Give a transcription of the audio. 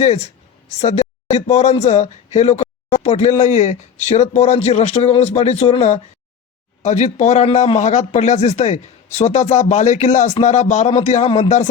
म्हणजेच सध्या अजित पवारांचं हे लोक पटलेलं नाहीये. शरद पवारांची राष्ट्रवादी काँग्रेस पार्टी चोरणं अजित पवारांना महागात पडल्याचं दिसतंय. स्वतःचा बालेकिल्ला असणारा बारामती हा मतदारसंघ.